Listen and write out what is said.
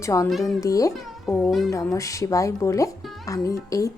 চন্দন দিয়ে ওম নমঃ শিবায় বলে আমি এই